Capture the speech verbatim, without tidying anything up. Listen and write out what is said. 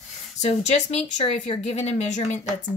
So just make sure if you're given a measurement that's